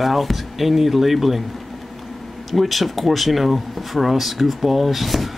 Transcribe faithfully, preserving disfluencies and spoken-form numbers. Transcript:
Without any labeling, which of course, you know, for us goofballs,